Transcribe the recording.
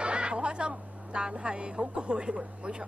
好開心，但係好攰。冇錯。